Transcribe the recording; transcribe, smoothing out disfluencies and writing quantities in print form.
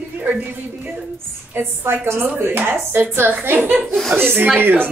Or DVD is? It's like a movie, yes? It's a thing. A CD is